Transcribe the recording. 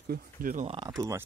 Жыргатып.